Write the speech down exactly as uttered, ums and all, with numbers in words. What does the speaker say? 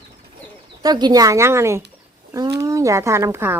เจ้ากินยายังอันนี้อือยาทาน้ำขาว